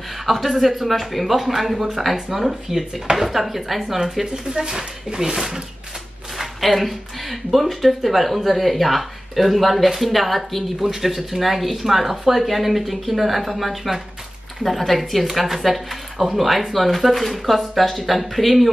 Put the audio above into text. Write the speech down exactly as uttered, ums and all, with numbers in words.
Auch das ist jetzt zum Beispiel im Wochenangebot für eins neunundvierzig. Wie oft habe ich jetzt eins neunundvierzig gesagt? Ich weiß es nicht. Ähm, Buntstifte, weil unsere, ja, irgendwann, wer Kinder hat, gehen die Buntstifte zu Neige. Ich mal auch voll gerne mit den Kindern einfach manchmal. Dann hat er jetzt hier das ganze Set auch nur eins neunundvierzig gekostet. Da steht dann Premium.